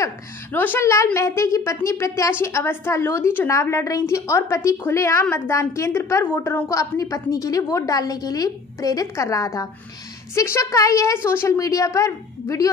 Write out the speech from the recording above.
रोशन लाल मेहते की पत्नी प्रत्याशी अवस्था लोधी चुनाव लड़ रही थी और पति खुलेआम मतदान केंद्र पर वोटरों को अपनी पत्नी के लिए वोट डालने के लिए प्रेरित कर रहा था। शिक्षक का यह सोशल मीडिया पर वीडियो।